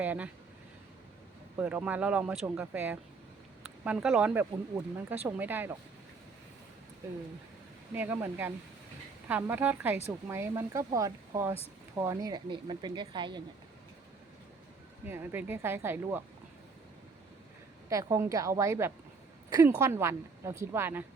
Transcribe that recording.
นะ เปิดออกมาแล้วลองมาชงกาแฟ มันก็ร้อนแบบอุ่นๆ มันก็ชงไม่ได้หรอก เออ เนี่ยก็เหมือนกัน ถามว่าทอดไข่สุกไหม มันก็พอนี่แหละ นี่มันเป็นคล้ายๆอย่างเงี้ย เนี่ยมันเป็นคล้ายๆไข่ลวก แต่คงจะเอาไว้แบบครึ่งค่อนวัน เราคิดว่านะ